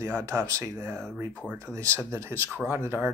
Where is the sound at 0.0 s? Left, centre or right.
Right.